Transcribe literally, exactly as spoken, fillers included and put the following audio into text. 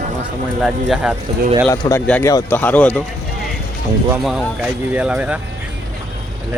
ઘણો સમય લાગી જાય આજ તો. જો વહેલા થોડાક જાગ્યા હોત તો સારું હતું. ઊંઘવામાં ઊંઘાઈ ગઈ વહેલા વહેલા. એટલે.